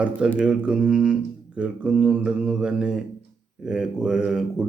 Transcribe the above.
വാർത്ത കേൾക്കുന്നുണ്ടെന്നു തന്നെ.